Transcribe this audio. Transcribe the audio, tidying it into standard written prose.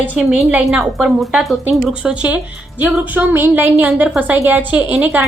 છે. મેઇન લાઇનના ઉપર મોટા તોતિંગ વૃક્ષો છે, જે વૃક્ષો મેઇન લાઇનની અંદર ફસાઈ ગયા છે. એને કારણે.